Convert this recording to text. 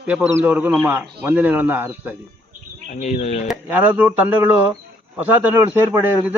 Paper ಒಂದವರೆಗೂ ನಮ್ಮ ವಂದನೆಗಳನ್ನು ಅರ್ಪಿಸ್ತಾ ಇದ್ದೀವಿ. ಹಂಗೆ ಇದು. ಯಾರಾದರೂ ತಂಡಗಳು, ಹೊಸ ತಂಡಗಳು ಸೇರ್ಪಡೆ.